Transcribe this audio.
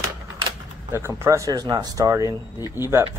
The compressor is not starting. The evap